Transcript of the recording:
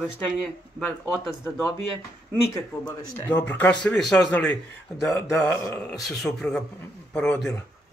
Obaveštenje, bar otac da dobije, nikakvo obaveštenje. Dobro, kad ste vi saznali da se supruga porodila?